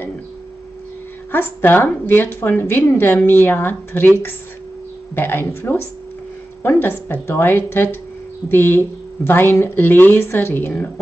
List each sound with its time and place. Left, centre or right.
1.3 s speech: left
5.1 s speech: left